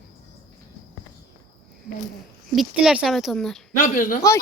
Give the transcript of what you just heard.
Bittiler Samet onlar. Ne yapıyorsun lan? Koş.